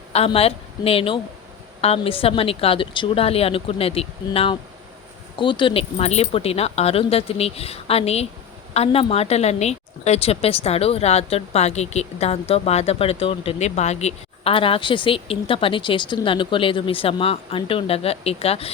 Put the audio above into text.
అమర్, నేను ఆ మిస్సమ్మని కాదు చూడాలి అనుకున్నది, నా కూతుర్ని మళ్ళీ పుట్టిన అరుంధతిని అని అన్న మాటలన్నీ చెప్పేస్తాడు రాథోడ్ బాగీకి. దాంతో బాధపడుతూ ఉంటుంది బాగి. ఆ రాక్షసి ఇంత పని చేస్తుంది అనుకోలేదు మిస్సమ్మ అంటూ ఉండగా ఇక.